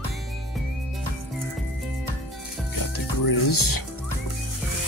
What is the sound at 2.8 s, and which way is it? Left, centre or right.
Music, left.